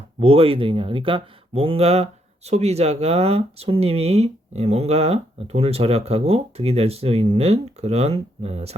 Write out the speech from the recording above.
뭐가 이득이냐? 그러니까 뭔가 소비자가, 손님이 뭔가 돈을 절약하고 득이 될 수 있는 그런